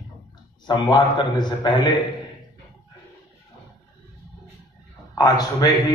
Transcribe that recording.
संवाद करने से पहले आज सुबह ही।